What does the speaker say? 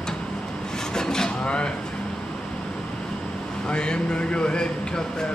All right. I am going to go ahead and cut that.